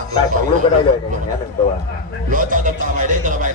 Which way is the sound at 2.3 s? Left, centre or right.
Right.